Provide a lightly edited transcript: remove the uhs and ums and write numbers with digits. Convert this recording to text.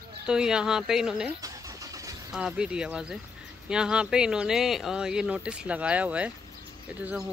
तो यहाँ पे इन्होंने आ भी दी आवाज़ें, यहाँ पे इन्होंने ये नोटिस लगाया हुआ है, it is a.